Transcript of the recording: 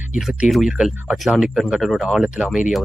27 உயிர்கள் அட்லாண்டிக் பெருங்கடலோட ஆழத்துல அமைதியா.